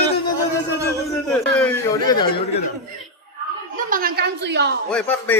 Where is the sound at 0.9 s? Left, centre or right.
Centre.